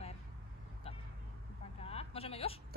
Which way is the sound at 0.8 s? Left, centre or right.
Centre.